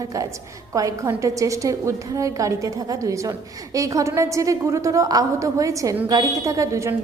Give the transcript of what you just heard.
কাজ। কয়েক ঘন্টার চেষ্টায় উদ্ধার হয় গাড়িতে থাকা দুইজন। এই ঘটনার জেরে গুরুতর আহত হয়েছেন গাড়িতে থাকা দুজন।